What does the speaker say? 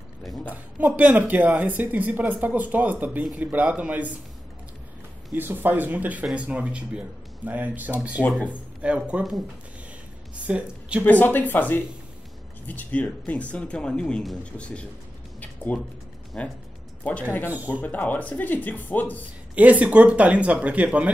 Daí não dá. Uma pena, porque a receita em si parece estar gostosa, tá bem equilibrada, mas isso faz muita diferença numa Witbier, né? A gente ser uma Witbier. Corpo. É, o corpo. Tipo, o pessoal tem que fazer Witbier pensando que é uma New England, ou seja, de corpo, né? Pode carregar no corpo, é da hora. Cerveja de trigo, foda-se. Esse corpo tá lindo, sabe por quê? Pra